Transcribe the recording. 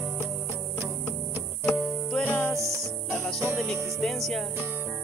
Tú eras la razón de mi existencia.